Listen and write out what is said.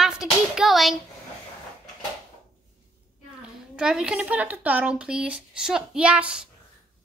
Have to keep going. Driver, can you put up the throttle, please? So, yes.